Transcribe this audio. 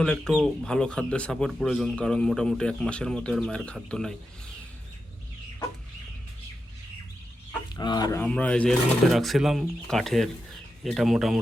একটু ভালো খাদ্যের সাপোর্ট প্রয়োজন, কারণ মোটামুটি এক মাসের মতো এর মায়ের খাদ্য নাই। আর আমরা এই যে এর মধ্যে রাখছিলাম কাঠের, এটা মোটামুটি।